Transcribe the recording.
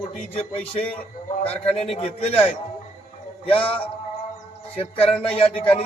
कोटी जे पैसे कारखान्याने घेतलेले आहेत, त्या शेतकऱ्यांना या ठिकाणी.